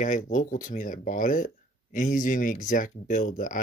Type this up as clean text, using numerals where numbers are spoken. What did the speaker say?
Guy local to me that bought it, and he's doing the exact build that I